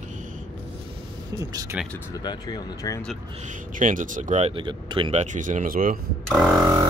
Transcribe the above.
Just connected to the battery on the Transit. Transits are great, they've got twin batteries in them as well.